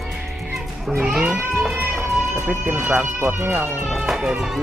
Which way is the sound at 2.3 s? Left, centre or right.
Right.